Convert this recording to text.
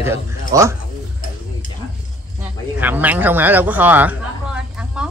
Ủa? Hầm ăn không hả? Đâu có kho hả? Ăn món.